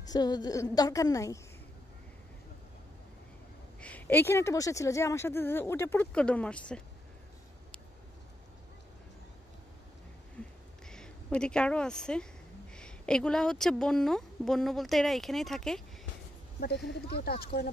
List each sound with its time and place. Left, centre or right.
0.0 s speech: centre
3.8 s speech: centre
10.9 s a woman's voice: centre
16.5 s speech: left